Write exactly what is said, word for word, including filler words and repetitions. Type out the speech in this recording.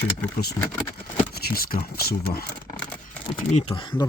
Po prostu wciska, wsuwa i finito. Dobra.